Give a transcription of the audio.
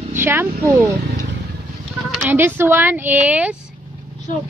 Shampoo. And this one is Soap.